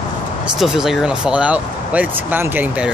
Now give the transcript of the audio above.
It still feels like you're gonna fall out, but I'm getting better.